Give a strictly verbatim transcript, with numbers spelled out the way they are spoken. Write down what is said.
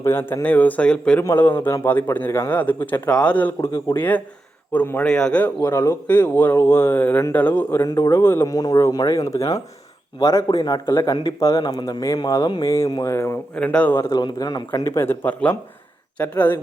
பார்த்தீங்கன்னா தென்னை விவசாயிகள் பெருமளவு வந்து பார்த்தீங்கன்னா பாதிப்படைஞ்சிருக்காங்க. அதுக்கு சற்று ஆறுதல் கொடுக்கக்கூடிய ஒரு மழையாக ஓரளவுக்கு ஒரு ரெண்டு அளவு ரெண்டு உழவு இல்லை மூணு உழவு மழை வந்து பார்த்திங்கன்னா வரக்கூடிய நாட்களில் கண்டிப்பாக நம்ம இந்த மே மாதம் மே ரெண்டாவது வாரத்தில் வந்து பார்த்திங்கன்னா நம்ம கண்டிப்பாக எதிர்பார்க்கலாம். சற்று அதுக்கு.